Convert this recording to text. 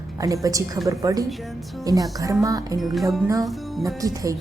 અને પછી ખબર પડી, એના ઘરમાં એનું લગ્ન નક્કી થઈ.